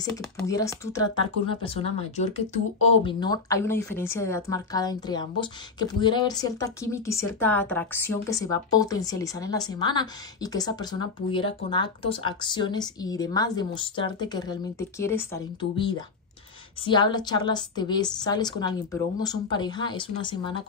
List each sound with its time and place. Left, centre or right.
0.0 s a woman's voice: centre